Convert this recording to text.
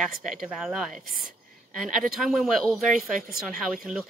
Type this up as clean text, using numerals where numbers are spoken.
Aspect of our lives. And at a time when we're all very focused on how we can look